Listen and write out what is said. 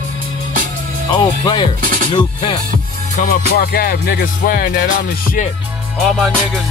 Old player, new pimp. Come up Park Ave, niggas swearing that I'm the shit. All my niggas.